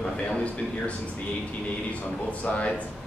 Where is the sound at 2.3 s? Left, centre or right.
Left.